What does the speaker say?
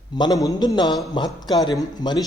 మన ముందున్న మహత్కార్యం మనిషి.